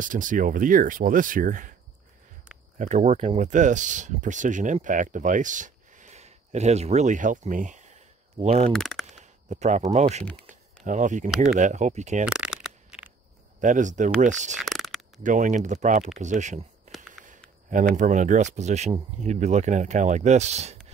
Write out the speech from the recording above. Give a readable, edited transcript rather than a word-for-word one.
Consistency over the years. Well, this year, after working with this precision impact device, it has really helped me learn the proper motion. I don't know if you can hear that. I hope you can. That is the wrist going into the proper position. And then from an address position, you'd be looking at it kind of like this.